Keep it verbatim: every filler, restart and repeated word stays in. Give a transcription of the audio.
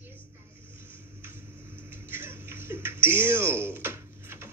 Damn.